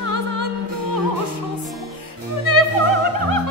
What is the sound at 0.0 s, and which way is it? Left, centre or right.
Music, left.